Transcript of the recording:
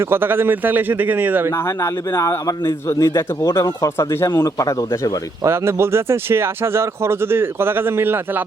কথা কাজে মিল থাকলে এসে দেখে নিয়ে যাবে। না হয় না নেবে না, আমার নিজ নিজ দেখতে পকেটে এবং খরচা দিয়ে আমি অনেক পাঠিয়ে দেবো দেশের বাড়ি। আর আপনি বলতে চাচ্ছেন সে আসা যাওয়ার খরচ যদি কথা কাজে মিল না হয় তাহলে।